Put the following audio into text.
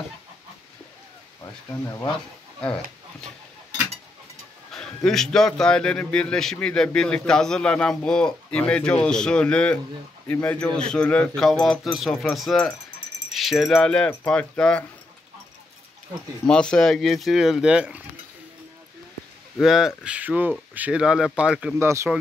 Başka ne var? Evet. 3-4 ailenin birleşimiyle birlikte hazırlanan bu imece usulü kahvaltı sofrası Şelale Park'ta masaya getirildi. Ve şu Şelale Parkı'nda son